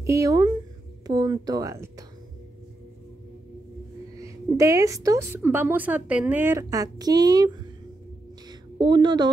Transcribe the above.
Y un punto alto. De estos vamos a tener aquí 1, 2,